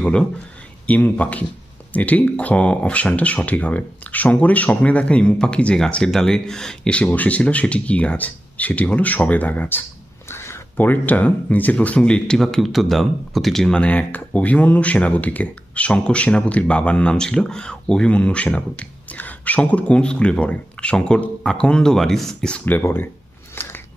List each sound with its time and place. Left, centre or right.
0.8 s speech: centre
22.7 s speech: left
23.5 s biting: left